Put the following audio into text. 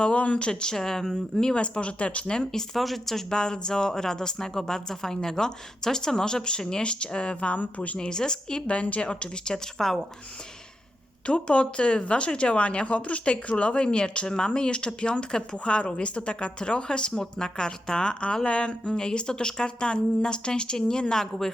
Połączyć miłe z pożytecznym i stworzyć coś bardzo radosnego, bardzo fajnego, coś, co może przynieść Wam później zysk i będzie oczywiście trwało. Tu w Waszych działaniach, oprócz tej Królowej Mieczy, mamy jeszcze piątkę pucharów. Jest to taka trochę smutna karta, ale jest to też karta na szczęście nie nagłych.